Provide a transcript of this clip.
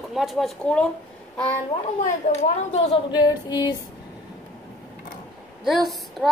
Much, much cooler. And one of those upgrades is this.